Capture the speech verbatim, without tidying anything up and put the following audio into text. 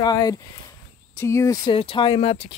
Tried to use to tie him up to keep.